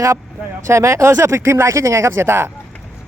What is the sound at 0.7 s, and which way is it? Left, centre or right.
Speech, right.